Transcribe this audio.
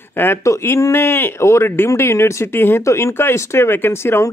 तो इन और deemed university हैं, तो इनका stray vacancy round.